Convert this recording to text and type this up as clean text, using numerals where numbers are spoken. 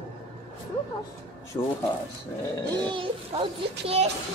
Churros. Churros, é. E pão de queijo.